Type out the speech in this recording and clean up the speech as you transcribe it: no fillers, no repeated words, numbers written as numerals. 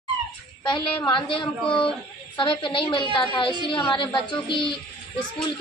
पहले मानदेय हमको समय पे नहीं मिलता था, इसलिए हमारे बच्चों की स्कूल।